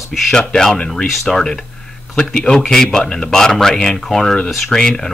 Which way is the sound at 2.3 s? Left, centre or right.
Centre.